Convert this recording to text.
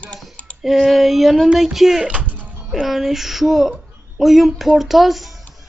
Yanındaki yani şu oyun portal.